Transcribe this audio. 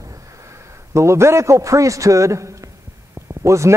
The Levitical priesthood was